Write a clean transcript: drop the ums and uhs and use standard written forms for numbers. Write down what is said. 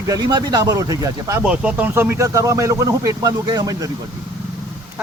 ગલીમાં બી ડામરો થઈ ગયા છે, પણ આ 200-300 મીટર કરવામાં એ લોકોને હું પેટમાં દુખે એ સમજ નથી પડતી.